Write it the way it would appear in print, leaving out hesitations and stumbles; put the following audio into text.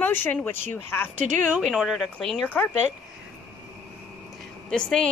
Motion, which you have to do in order to clean your carpet, this thing.